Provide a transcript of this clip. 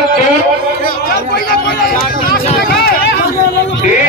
2।